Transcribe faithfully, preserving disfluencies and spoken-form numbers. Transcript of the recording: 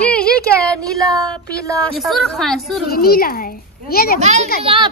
ये ये क्या है? नीला पीला ये सुर्ख है, सुर्ख। ये नीला है। ये देखो।